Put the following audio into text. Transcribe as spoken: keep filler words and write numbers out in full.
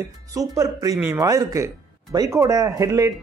Super ப்ரீமியமாக இருக்குது. பைக்கோட headlight.